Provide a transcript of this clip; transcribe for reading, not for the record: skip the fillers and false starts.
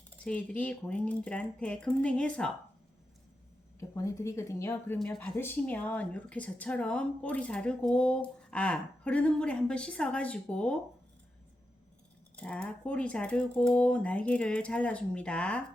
저희들이 고객님들한테 급냉해서 이렇게 보내드리거든요. 그러면 받으시면 이렇게 저처럼 꼬리 자르고, 흐르는 물에 한번 씻어가지고, 자, 꼬리 자르고 날개를 잘라줍니다.